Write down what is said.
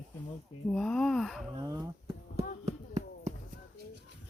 와.